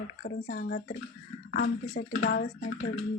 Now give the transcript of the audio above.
करून सांगा. तर आमटीसाठी डाळच नाही ठेवली.